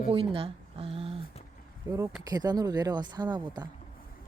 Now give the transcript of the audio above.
보고 있나? 아, 요렇게 계단으로 내려가서 사나 보다.